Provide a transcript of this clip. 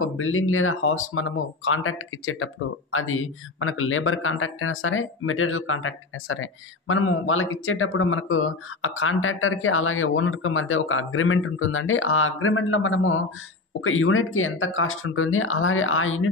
ఒక బిల్డింగ్ లేదా హౌస్ మనము కాంట్రాక్ట్కి ఇచ్చేటప్పుడు అది మనకు లేబర్ కాంట్రాక్ట్ అయినా సరే, మెటీరియల్ కాంట్రాక్ట్ అయినా సరే, మనము వాళ్ళకి ఇచ్చేటప్పుడు మనకు ఆ కాంట్రాక్టర్కి అలాగే ఓనర్కి మధ్య ఒక అగ్రిమెంట్ ఉంటుందండి. ఆ అగ్రిమెంట్లో మనము ఒక యూనిట్కి ఎంత కాస్ట్ ఉంటుంది, అలాగే ఆ యూనిట్.